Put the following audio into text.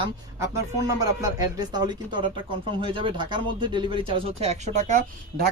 আপনার phone number, আপনার address, তাহলে কিন্তু অর্ডারটা কনফার্ম হয়ে যাবে। ঢাকার মধ্যে ডেলিভারি চার্জ হচ্ছে 100 টাকা।